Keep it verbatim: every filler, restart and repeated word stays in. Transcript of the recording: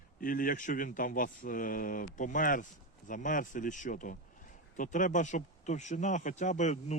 Или якщо він там у вас е, померз, замерз или що то, то треба, щоб товщина хоча б, ну,